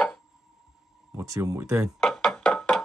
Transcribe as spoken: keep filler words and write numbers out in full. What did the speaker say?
Một chiều mũi tên.